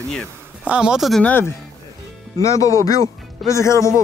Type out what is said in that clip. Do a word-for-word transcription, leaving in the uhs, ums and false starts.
Neve. Ah, moto de neve? Não é Bobobil? Eu pensei que era Bobobil.